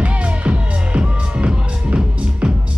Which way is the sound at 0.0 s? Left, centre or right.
Right.